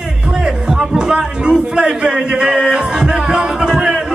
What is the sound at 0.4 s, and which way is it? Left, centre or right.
Music, centre.